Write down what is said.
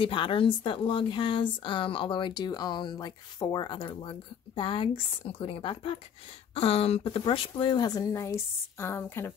Patterns that Lug has, although I do own like 4 other Lug bags, including a backpack. But the brush blue has a nice kind of